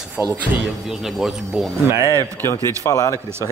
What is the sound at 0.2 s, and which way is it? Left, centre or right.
Speech, right.